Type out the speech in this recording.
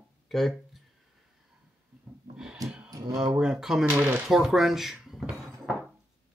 Okay. We're going to come in with our torque wrench.